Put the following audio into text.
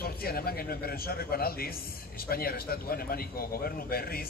8an eman genuen prentsaurrekoan aldiz, Espainiar Estatuan emaniko gobernu berriz.